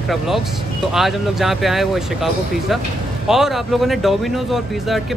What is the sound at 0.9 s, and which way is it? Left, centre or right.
Speech, centre.